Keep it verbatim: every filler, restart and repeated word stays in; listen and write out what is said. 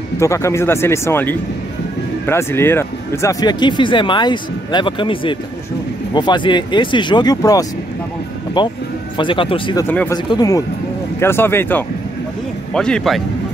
Tô com a camisa da seleção ali, brasileira. O desafio é quem fizer mais, leva a camiseta. Fechou. Vou fazer esse jogo e o próximo. Tá bom. Tá bom? Vou fazer com a torcida também, vou fazer com todo mundo. Quero só ver então. Pode ir? Pode ir, pai.